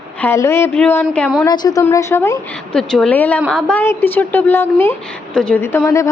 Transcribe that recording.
Hello everyone, কেমন আছো তোমরা সবাই? তো চলে এলাম আবার একটি ছোট্ট ব্লগ নিয়ে। তো যদি তোমাদের